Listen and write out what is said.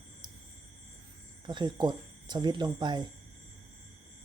ก็คือกดสวิตช์ลงไป